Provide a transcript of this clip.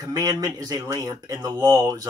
Commandment is a lamp and the law is a